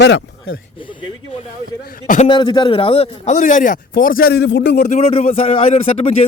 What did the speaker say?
വരാം, അന്നേരം ചിറ്റാറി വരാം. അതൊരു കാര്യമാണ്. ഫോറസ്റ്റുകാർ ഇതിന് ഫുഡും കൊടുത്ത് ഇവിടെ ഒരു അതിനൊരു സെറ്റപ്പും ചെയ്ത്.